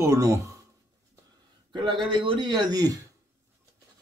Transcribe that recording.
Sono che la categoria di.